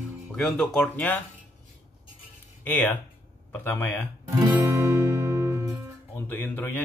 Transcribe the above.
Oke, untuk chordnya E ya, pertama ya. Untuk intronya.